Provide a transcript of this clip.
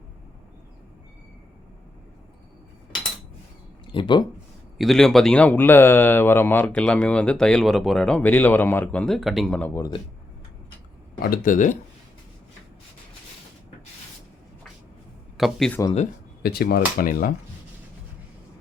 இப்போது இதுலேயும் பார்த்தீங்கன்னா உள்ளே வர மார்க் எல்லாமே வந்து தையல் வர போகிற இடம், வெளியில் வர மார்க் வந்து கட்டிங் பண்ண போகிறது. அடுத்தது கப் பீஸ் வந்து வச்சு மார்க் பண்ணிடலாம்.